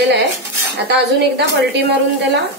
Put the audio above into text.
आहे. आता अजून एकदा पलटी मारून त्याला.